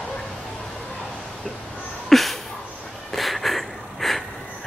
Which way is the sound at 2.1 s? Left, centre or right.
Centre.